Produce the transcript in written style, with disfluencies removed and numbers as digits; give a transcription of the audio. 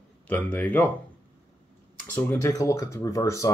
Then there you go. So we're going to take a look at the reverse side.